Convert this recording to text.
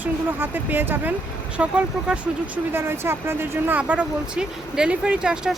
গুলো হাতে পেয়ে যাবেন। সকল প্রকার সুযোগ সুবিধা রয়েছে আপনাদের জন্য। আবারও বলছি, ডেলিভারি চার্জটা।